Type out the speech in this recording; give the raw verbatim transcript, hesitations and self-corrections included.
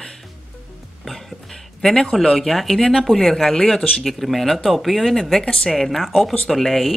Δεν έχω λόγια, είναι ένα πολυεργαλείο το συγκεκριμένο, το οποίο είναι δέκα σε ένα, όπως το λέει.